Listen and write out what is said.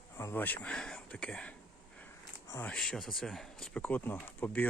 От бачимо, таке. А зараз оце спекотно побігав.